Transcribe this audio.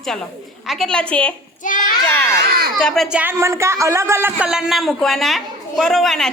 ચલો, આ કેટલા છે? ચાર. તો આપણે ચાર મણકા અલગ અલગ કલરના મૂકવાના, પરોવાના.